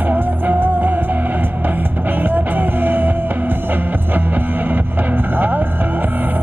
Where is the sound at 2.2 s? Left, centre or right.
Right.